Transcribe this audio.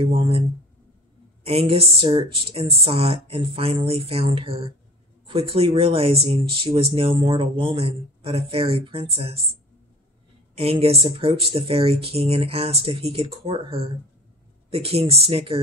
Woman. Aengus searched and sought and finally found her, quickly realizing she was no mortal woman, but a fairy princess. Aengus approached the fairy king and asked if he could court her. The king snickered.